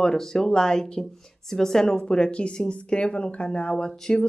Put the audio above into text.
O seu like. Se você é novo por aqui, se inscreva no canal, ative o